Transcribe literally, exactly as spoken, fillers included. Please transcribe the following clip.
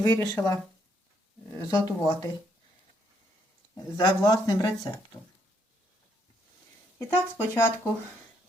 Вирішила зготувати за власним рецептом. І так, спочатку.